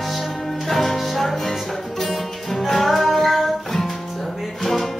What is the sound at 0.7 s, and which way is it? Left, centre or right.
Music, centre.